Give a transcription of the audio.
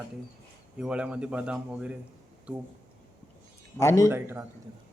राहते. हिवाळ्यामध्ये बदाम वगैरे, तूप, डाईट राहते त्याला.